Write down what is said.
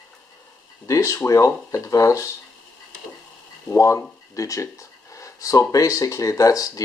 This will advance one digit. So basically that's the